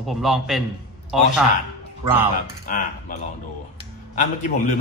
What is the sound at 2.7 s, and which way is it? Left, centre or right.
Speech, centre.